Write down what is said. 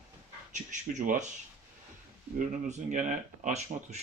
Çıkış gücü var. Ürünümüzün gene açma tuşu.